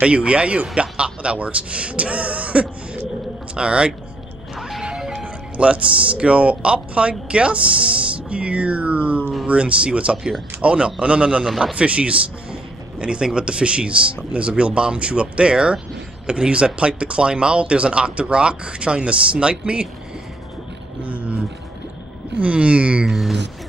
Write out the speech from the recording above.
Hey, you, yeah, you. Yeah, that works. Alright. Let's go up, I guess? Here and see what's up here. Oh, no. Oh, no, no, no, no, not fishies. Anything but the fishies. There's a real Bombchu up there. I can use that pipe to climb out. There's an Octorok trying to snipe me.